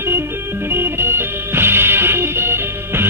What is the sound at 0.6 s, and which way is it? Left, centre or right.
Music, right.